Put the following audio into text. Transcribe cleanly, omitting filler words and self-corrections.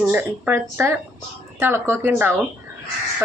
ഇപ്പോഴത്തെ തിളക്കമൊക്കെ ഉണ്ടാവും.